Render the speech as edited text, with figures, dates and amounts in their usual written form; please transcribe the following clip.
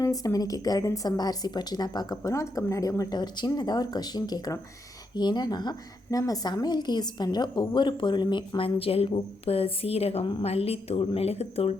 Friends, நம்ம இன்றைக்கி கருடன் சம்பா அரிசி பற்றி தான் பார்க்க போகிறோம். அதுக்கு முன்னாடி உங்கள்கிட்ட ஒரு சின்னதாக ஒரு கொஷின் கேட்குறோம். என்னென்னா, நம்ம சமையலுக்கு யூஸ் பண்ணுற ஒவ்வொரு பொருளுமே மஞ்சள், உப்பு, சீரகம், மல்லித்தூள், மிளகுத்தூள்,